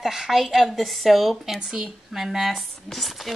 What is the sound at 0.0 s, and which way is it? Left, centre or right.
A woman's voice, centre.